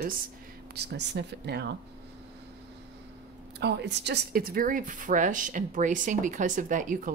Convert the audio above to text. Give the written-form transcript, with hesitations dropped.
I'm just going to sniff it now. Oh, it's very fresh and bracing because of that eucalyptus.